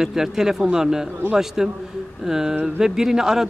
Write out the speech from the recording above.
Telefonlarına ulaştım ve birini aradım.